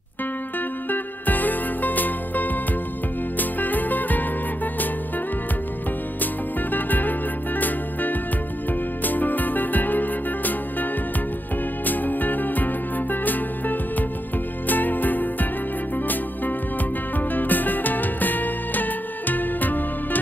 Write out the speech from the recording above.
(no speech)